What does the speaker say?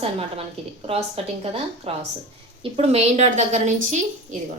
అనమాట మనకి ఇది క్రాస్ కటింగ్ కదా, క్రాస్. ఇప్పుడు మెయిన్ డాట్ దగ్గర నుంచి ఇదిగో.